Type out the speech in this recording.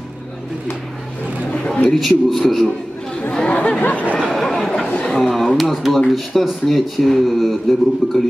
Речеву скажу. У нас была мечта снять для группы.